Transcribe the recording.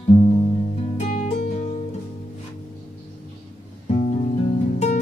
(no speech)